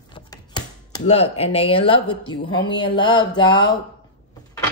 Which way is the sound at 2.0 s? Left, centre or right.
Left.